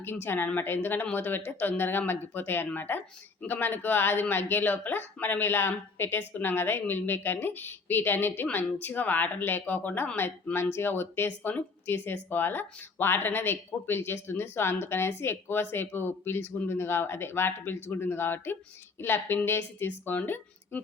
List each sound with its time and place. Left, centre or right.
0.0 s speech: left